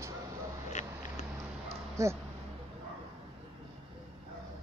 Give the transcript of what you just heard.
Yeah.